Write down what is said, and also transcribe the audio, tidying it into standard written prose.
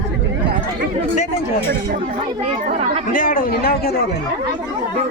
दे त्यांच्या हातात. दे अडवणी, नाव घ्या दोघांनी.